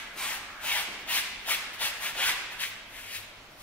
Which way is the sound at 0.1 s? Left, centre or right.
Centre.